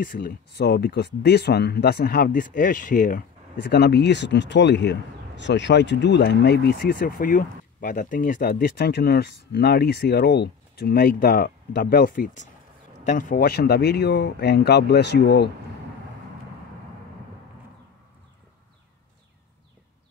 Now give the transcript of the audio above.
Easily. So because this one doesn't have this edge here, it's gonna be easy to install it here. So try to do that, it may be easier for you. But the thing is that this tensioner is not easy at all to make the belt fit. Thanks for watching the video, and God bless you all.